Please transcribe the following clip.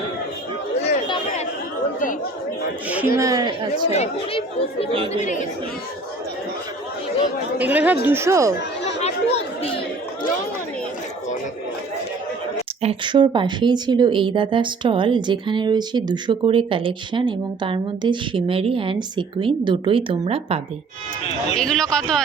সীমার, আচ্ছা, এগুলো সব 200। 100-র পাশেই ছিল এই দাদার স্টল, যেখানে রয়েছে 200 করে কালেকশান এবং তার মধ্যে শিমারি অ্যান্ড সিকুইন দুটোই তোমরা পাবে। এগুলো কত?